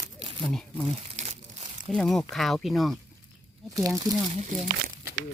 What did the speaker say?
มึงนี่มึงนี่ เห็ดละโงกขาวพี่น้อง เห็ดแดงพี่น้อง เห็ดแดง